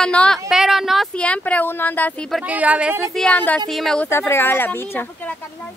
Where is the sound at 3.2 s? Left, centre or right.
Centre.